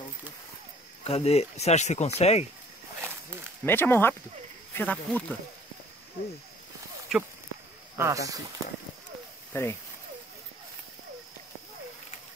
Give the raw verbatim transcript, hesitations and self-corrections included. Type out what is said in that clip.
Cadê? Você acha que você consegue? Mete a mão rápido. Filha da puta. Deixa eu... Nossa. Pera aí.